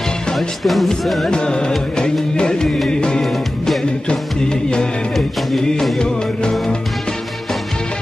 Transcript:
Açtım sana ellerimi, gel tut diye bekliyorum.